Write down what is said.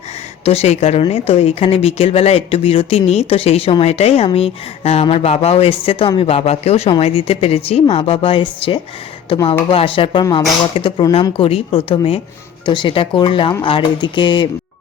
তো সেই কারণে তো এইখানে বিকেলবেলা একটু বিরতি নিই। তো সেই সময়টাই আমি আমার বাবাও এসছে, তো আমি বাবাকেও সময় দিতে পেরেছি। মা বাবা এসছে, তো মা বাবা আসার পর মা বাবাকে তো প্রণাম করি প্রথমে, তো সেটা করলাম। আর এদিকে।